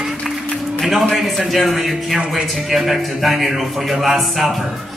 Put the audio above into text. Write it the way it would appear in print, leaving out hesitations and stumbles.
I know, ladies and gentlemen, you can't wait to get back to the dining room for your last supper.